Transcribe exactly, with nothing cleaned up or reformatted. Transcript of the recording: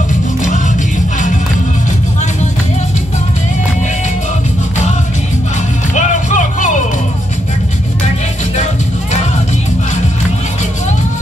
Bora o coco!